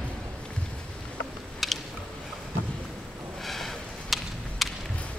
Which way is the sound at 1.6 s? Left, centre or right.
Centre.